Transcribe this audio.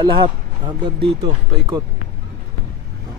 Lahat hanggang dito, paikot.